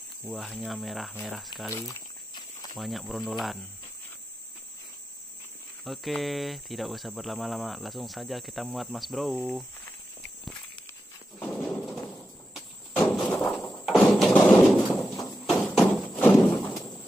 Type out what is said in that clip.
Buahnya merah-merah sekali, banyak berondolan. Oke, tidak usah berlama-lama, langsung saja kita muat Mas Bro.